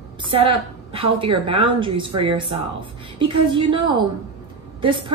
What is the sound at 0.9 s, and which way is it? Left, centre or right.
A woman's voice, centre.